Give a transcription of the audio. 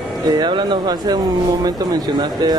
Háblanos, hace un momento mencionaste